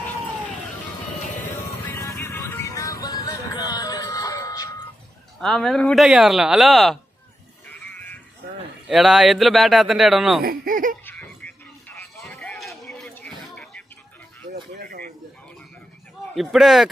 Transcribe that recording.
మీద ఫోటోకి ఎవరు? హలో, ఎడా ఎద్దులు బ్యాట్ వేస్తుంటే ఎడన్నావు ఇప్పుడే.